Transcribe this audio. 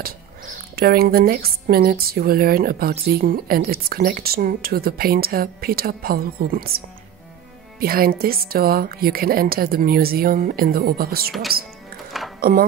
During the next minutes you will learn about Siegen and its connection to the painter Peter Paul Rubens. Behind this door you can enter the museum in the Oberes Schloss. Among